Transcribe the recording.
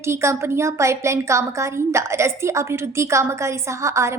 ಕಂಪನಿಯ ಪೈಪ್ಲೈನ್ ಕಾಮಗಾರಿಯಿಂದ ರಸ್ತೆ ಅಭಿವೃದ್ಧಿ ಕಾಮಗಾರಿ ಸಹ ಆರಂಭ.